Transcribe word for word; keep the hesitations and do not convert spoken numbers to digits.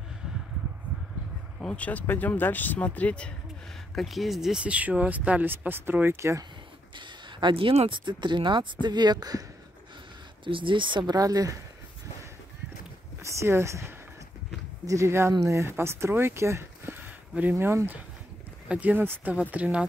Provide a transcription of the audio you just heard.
Вот сейчас пойдем дальше смотреть, какие здесь еще остались постройки. одиннадцатый, тринадцатый век. То есть здесь собрали все деревянные постройки времен одиннадцатого-тринадцатого.